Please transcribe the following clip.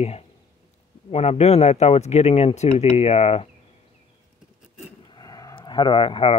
When I'm doing that though, it's getting into the how do I